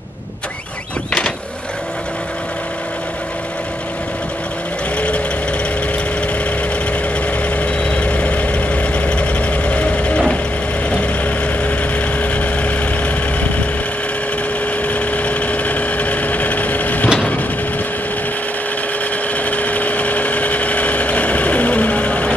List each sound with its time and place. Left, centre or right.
4.9 s vehicle: left
7.4 s vehicle: left
14.9 s vehicle: left
19.3 s engine: left